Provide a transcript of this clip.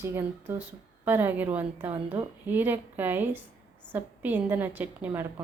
ಈಗಂತೂ ಸೂಪರಾಗಿರುವಂಥ ಒಂದು ಹೀರೆಕಾಯಿ ಸಪ್ಪಿಯಿಂದ ನಾನು ಚಟ್ನಿ ಮಾಡ್ಕೊಂಡು.